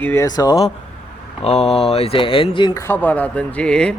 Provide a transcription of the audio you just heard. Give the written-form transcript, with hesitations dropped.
위해서 이제 엔진 커버라든지.